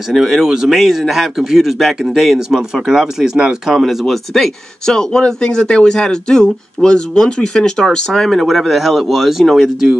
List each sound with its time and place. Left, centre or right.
0.1 s speech: centre